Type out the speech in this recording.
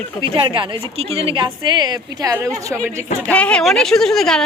পিঠার গান, ওই যে কি কি জানি গাছে পিঠার উৎসবের যে কিছু গান। হ্যাঁ হ্যাঁ, অনেক সুন্দর সুন্দর গান।